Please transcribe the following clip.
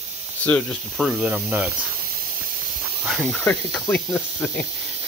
So just to prove that I'm nuts, I'm going to clean this thing.